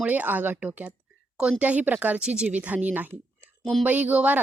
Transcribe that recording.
आग आटोक्यात. कोणत्याही प्रकारची जीवितहानी नाही. मुंबई गोवा.